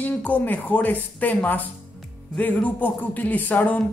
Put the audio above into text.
5 mejores temas de grupos que utilizaron.